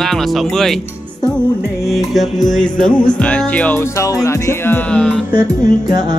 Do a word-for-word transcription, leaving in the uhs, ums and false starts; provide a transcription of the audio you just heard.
Ngang là sáu mươi. Sau này gặp người giàu Đấy, chiều sâu là đi uh, tất cả.